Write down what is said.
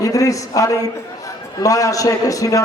Idris Ali Noya Sheikh senior.